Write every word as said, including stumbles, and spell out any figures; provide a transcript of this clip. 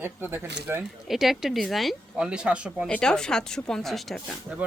একটা দেখেন ডিজাইন, এটা একটা ডিজাইন, অনলি সাতশো পঞ্চাশ। এটাও সাতশো পঞ্চাশ টাকা। এবার।